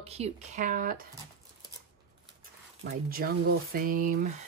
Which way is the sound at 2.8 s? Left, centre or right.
Right.